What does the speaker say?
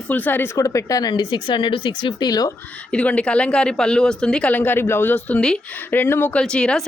Full saris కూడా పెట్టానండి 600, 650లో. ఇదిగోండి, కలంకారీ పళ్ళు వస్తుంది, కలంకారీ బ్లౌజ్ వస్తుంది, రెండు ముక్కల చీర.